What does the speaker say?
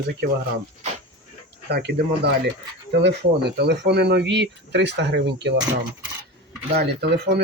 За кілограм. Так, ідемо далі. Телефони. Телефони нові 300 гривень кілограм. Далі, телефони.